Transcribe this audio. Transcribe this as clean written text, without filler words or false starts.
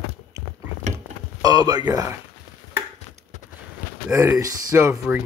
Oh my god. That is so freaking